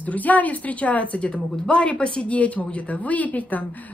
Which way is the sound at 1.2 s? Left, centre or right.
Left.